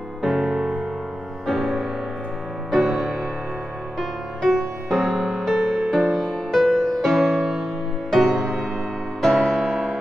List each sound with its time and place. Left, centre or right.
0.2 s music: centre
0.6 s music: centre
1.5 s music: centre
9.2 s music: centre